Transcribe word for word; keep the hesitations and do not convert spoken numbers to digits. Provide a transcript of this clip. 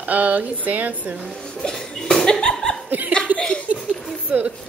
Oh, he's dancing. He's so.